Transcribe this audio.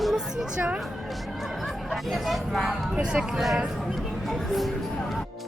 Nasıl yiyeceğim? Teşekkürler.